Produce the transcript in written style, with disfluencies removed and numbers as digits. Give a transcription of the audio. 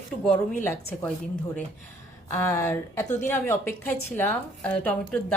একটু গরমই লাগছে কয়দিন ধরে। আর এতদিন আমি অপেক্ষায় ছিলাম টমেটোর।